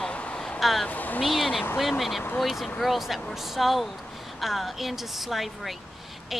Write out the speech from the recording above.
Of men and women and boys and girls that were sold into slavery.